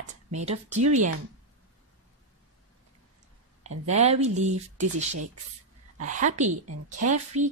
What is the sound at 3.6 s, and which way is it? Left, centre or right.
Speech, centre.